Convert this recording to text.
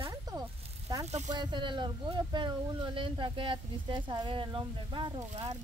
Tanto puede ser el orgullo, pero uno le entra aquella tristeza a ver el hombre va a rogar.